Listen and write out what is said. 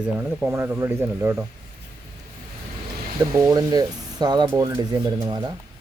ഡിസൈനാണ്. ഇത് കോമൺ ആയിട്ടുള്ള ഡിസൈൻ അല്ല കേട്ടോ. ഇത് ബോളിന്റെ, സാധാ ബോളിന്റെ ഡിസൈൻ വരുന്ന മാല.